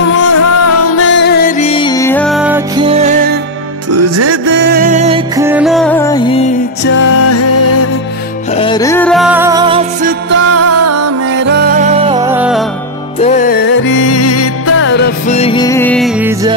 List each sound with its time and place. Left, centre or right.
0.1 s music: left; by 3.3 s right
3.9 s music: right; by 6.4 s centre
6.8 s music: left
8.5 s music: centre
10.5 s music: right
11.3 s music: right; by 12.6 s centre
13.2 s music: left
14.0 s music: left; by 16.5 s centre